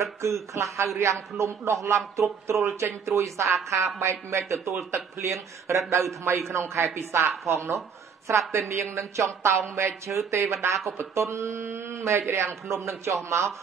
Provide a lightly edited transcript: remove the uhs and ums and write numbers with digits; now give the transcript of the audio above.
គឺខ្លះហៅរាំងភ្នំដោះឡើងទ្រប់ទ្រុលចេញត្រួយសាខាបែកមែកទទួលទឹកភ្លៀងរដូវថ្មីក្នុងខែពិសាខផងនោះ។ ស្រាប់តែនាងនឹងចង់តោងមែកឈើ ទេវតាក៏បតុនមែករាំងភ្នំនឹងចុះមក។